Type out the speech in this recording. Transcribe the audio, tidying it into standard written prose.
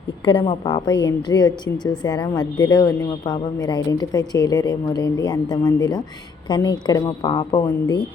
ఇక్కడ మా పాప ఎంట్రీ వచ్చింది చూసారా, మధ్యలో ఉంది మా పాప. మీరు ఐడెంటిఫై చేయలేరేమోలేండి అంతమందిలో, కానీ ఇక్కడ మా పాప ఉంది.